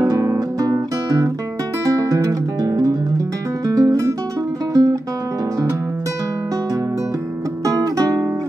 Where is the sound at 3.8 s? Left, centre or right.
Right.